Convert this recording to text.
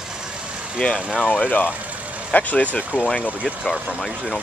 Yeah, now it actually it's a cool angle to get the car from. I usually don't